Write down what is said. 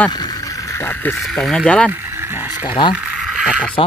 Kita speknya jalan. Nah, sekarang kita pasang.